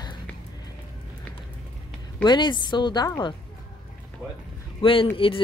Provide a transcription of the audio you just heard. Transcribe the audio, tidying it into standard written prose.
When is sold out? What? When is